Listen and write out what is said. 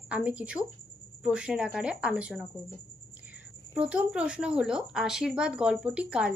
আমি কিছু প্রশ্নের আকারে আলোচনা করব। প্রথম প্রশ্ন হলো, আশীর্বাদ গল্পটি কার?